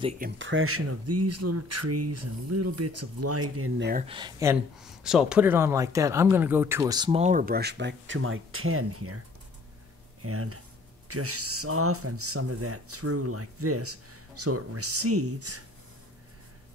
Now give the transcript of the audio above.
The impression of these little trees and little bits of light in there. And so I'll put it on like that. I'm going to go to a smaller brush, back to my 10 here, and just soften some of that through like this so it recedes.